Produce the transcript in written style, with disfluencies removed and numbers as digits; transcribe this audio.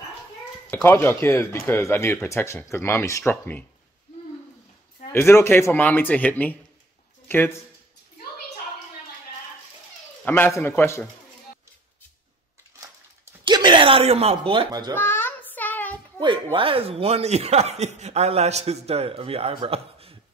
I called y'all kids because I needed protection because mommy struck me. Is it okay for mommy to hit me, kids? Don't be talking to them like that. I'm asking a question. Get me that out of your mouth, boy. My joke. Mom said I Wait, why is one of your eyelashes done? I mean, eyebrow.